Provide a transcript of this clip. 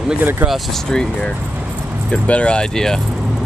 Let me get across the street here, get a better idea.